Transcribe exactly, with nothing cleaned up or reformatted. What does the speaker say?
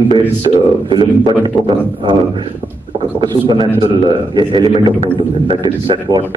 Based film, but ఒక uh, ఒక- ఒక super natural element ఒకటి ఉంటుంది. That is that what.